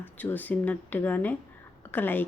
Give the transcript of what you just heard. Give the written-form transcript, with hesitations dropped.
చూసినట్టుగానే ఒక లైక్.